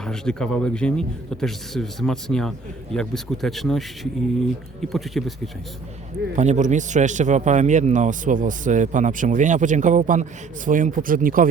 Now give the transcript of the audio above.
Każdy kawałek ziemi to też wzmacnia jakby skuteczność i poczucie bezpieczeństwa. Panie burmistrzu, jeszcze wyłapałem jedno słowo z pana przemówienia. Podziękował pan swojemu poprzednikowi.